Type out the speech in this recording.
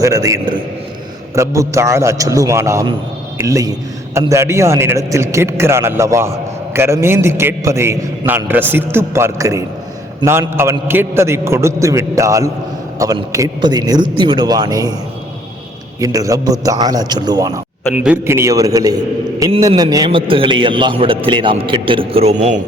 என்று ரப்பு தஆலா சொல்லுவானாம். இல்லை, அந்த அடியான் என்னிடத்தில் கேட்கிறான் அல்லவா, கரமேந்தி கேட்பதை நான் ரசித்து பார்க்கிறேன். நான் அவன் கேட்டதை கொடுத்து விட்டால் அவன் கேட்பதை நிறுத்தி விடுவானே என்று ரப்பு தஆலா சொல்லுவானாம். அன்பிற்கினியவர்களே, என்னென்ன நியமத்துகளை அல்லாஹ்விடத்திலே நாம் கேட்டிருக்கிறோமோ.